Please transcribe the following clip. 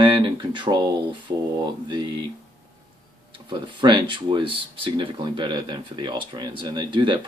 And control for the French was significantly better than for the Austrians, and they do that.